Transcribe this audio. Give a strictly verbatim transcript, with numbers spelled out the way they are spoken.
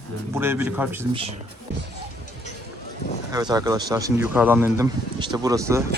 Buraya bir kalp çizmiş. Evet arkadaşlar, şimdi yukarıdan indim. İşte burası.